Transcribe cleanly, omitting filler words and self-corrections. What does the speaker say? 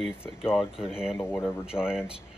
That God could handle whatever giants.